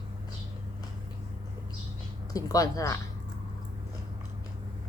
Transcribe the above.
กินก่อนสละ